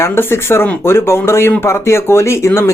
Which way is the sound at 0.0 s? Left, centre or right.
Left.